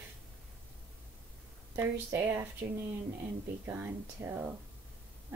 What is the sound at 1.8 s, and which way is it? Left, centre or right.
Speech, right.